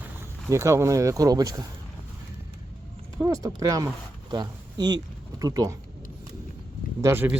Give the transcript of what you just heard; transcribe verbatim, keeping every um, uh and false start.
Яка вона йде коробочка. Просто прямо. Так. І тут о. Даже.